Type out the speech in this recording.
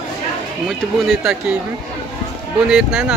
Muito bonito aqui, viu? Bonito, né, Ná?